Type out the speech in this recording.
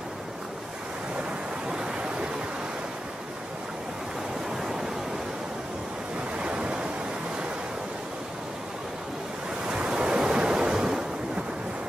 (no speech)